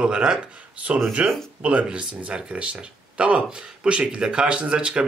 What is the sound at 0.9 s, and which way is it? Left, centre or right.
Speech, right.